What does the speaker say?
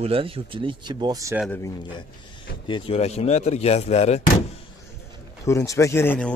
Bo'ladi, ko'pchilik ikki bosishadi bunga. Tezkor akkumulyator, gazlari to'rtinchi поколение.